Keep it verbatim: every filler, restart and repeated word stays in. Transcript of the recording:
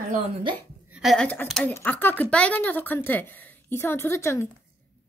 날라왔는데? 아니, 아니, 아니, 아까 그 빨간 녀석한테 이상한 초대장이.